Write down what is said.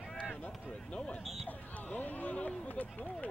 Went up for it. No one. No one went up for the ball.